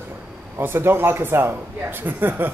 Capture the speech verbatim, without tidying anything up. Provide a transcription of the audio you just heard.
Also, don't lock us out. Yeah.